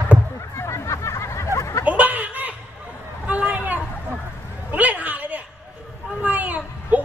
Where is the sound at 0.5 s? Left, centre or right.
Left.